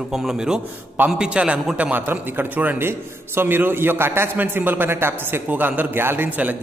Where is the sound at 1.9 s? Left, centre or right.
Right.